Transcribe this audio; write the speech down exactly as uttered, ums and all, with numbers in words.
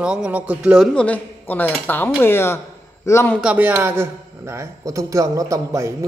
Nó nó cực lớn luôn đấy. Con này là tám mươi lăm ca vê a cơ. Đấy, còn thông thường nó tầm bảy mươi.